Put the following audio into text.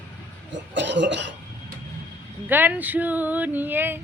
গান শুনিয়ে।